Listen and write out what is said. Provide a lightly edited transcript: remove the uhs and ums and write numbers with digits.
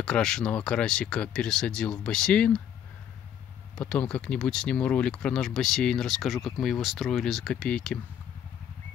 Крашеного карасика пересадил в бассейн. Потом как-нибудь сниму ролик про наш бассейн, расскажу, как мы его строили за копейки.